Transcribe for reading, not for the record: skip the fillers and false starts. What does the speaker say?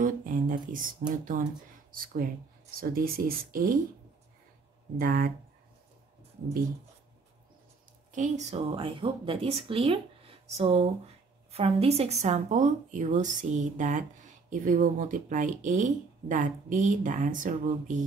And that is Newton squared. So this is A dot B. Okay, so I hope that is clear. So from this example, you will see that if we will multiply A dot B, the answer will be